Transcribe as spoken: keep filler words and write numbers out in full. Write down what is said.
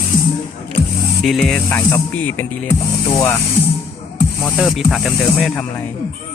รีเลย์สั่ง Shopee เป็นรีเลย์สองตัว มอเตอร์ปีศาจเดิมๆไม่ได้ทำอะไร